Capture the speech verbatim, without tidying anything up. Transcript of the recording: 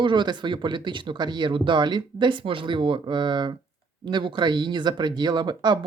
Продовжувати свою політичну кар'єру далі, десь, можливо, е, не в Україні, за пределами, або.